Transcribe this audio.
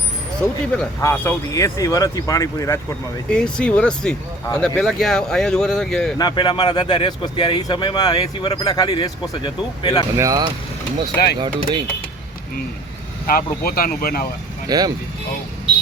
સૌથી પહેલા? હા, સૌથી 80 વર્ષથી પાણીપુરી રાજકોટમાં વેચી. 80 વર્ષથી? અને પેલા ક્યાં, અહીંયા જ ઉભા રહેતા કે? ના, પેલા મારા દાદા રેસકોર્સ, ત્યારે એ સમયમાં 80 વર્ષ પેલા ખાલી રેસકોર્સ જ હતું પેલા. અને આ મસ્ત ગાડું દહીં. આ આપણું પોતાનું બનાવવા. એમ? હઉ.